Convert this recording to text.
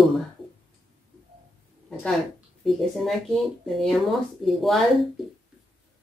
Suma. Acá, fíjense aquí, teníamos igual.